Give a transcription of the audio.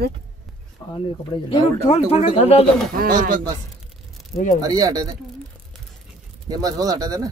हाँ, नहीं, कपड़े जल। बस बस बस। अरे ये हटा दे, ये मत हटा दे ना।